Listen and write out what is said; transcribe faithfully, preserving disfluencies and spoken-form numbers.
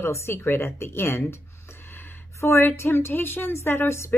Little secret at the end. For temptations that are spiritual.